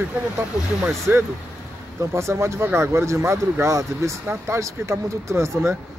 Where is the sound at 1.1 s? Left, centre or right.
Right.